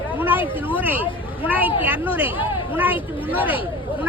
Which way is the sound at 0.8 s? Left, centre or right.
Centre.